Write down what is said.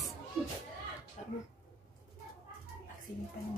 Agsini pa.